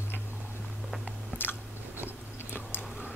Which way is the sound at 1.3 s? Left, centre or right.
Left.